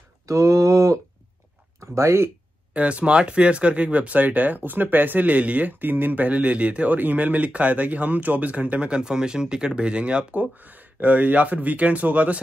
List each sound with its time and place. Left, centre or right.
0.3 s speech: right
2.7 s speech: centre